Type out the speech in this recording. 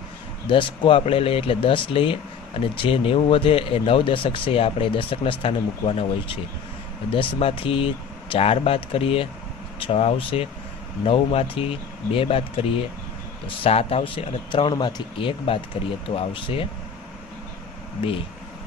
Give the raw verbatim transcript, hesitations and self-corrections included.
દસકો આપણે લઈએ એટલે દસ લઈએ અને જે નેવું વધે એ નવ દશક છે એ આપણે દશકના સ્થાને મૂકવાના હોય છે. દસમાંથી ચાર બાદ કરીએ છ આવશે, નવમાંથી બે બાદ કરીએ તો સાત આવશે અને ત્રણમાંથી એક બાદ કરીએ તો આવશે બે.